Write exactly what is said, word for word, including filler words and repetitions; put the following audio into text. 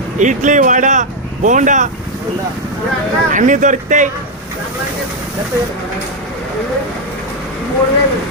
ఇడ్లీ, వడ, బోండా అన్నీ దొరుకుతాయి.